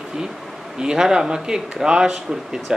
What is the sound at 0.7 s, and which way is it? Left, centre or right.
Speech, centre.